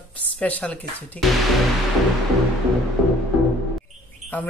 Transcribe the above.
Special কিছু, ঠিক আছে? আমরা।